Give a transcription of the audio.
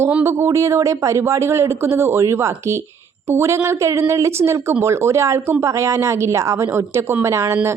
കുറുമ്പ് കൂടിയതോടെ പരിപാടികൾ എടുക്കുന്നത് ഒഴിവാക്കി. പൂരങ്ങൾക്കെഴുന്നള്ളിച്ചു നിൽക്കുമ്പോൾ ഒരാൾക്കും പറയാനാകില്ല അവൻ ഒറ്റക്കൊമ്പനാണെന്ന്.